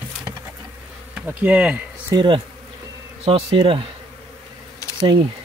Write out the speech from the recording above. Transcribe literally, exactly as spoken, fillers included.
Aqui é cera, só cera sem.